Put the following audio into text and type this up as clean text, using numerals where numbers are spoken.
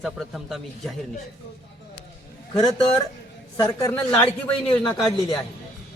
प्रथमतः मी जाहीर निषेध करतो. खरं तर सरकारनं लाडकी बहीण योजना काढलेली आहे.